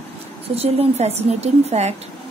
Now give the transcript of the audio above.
So children, fascinating fact.